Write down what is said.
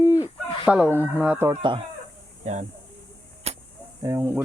Talong na torta. Yan. Yung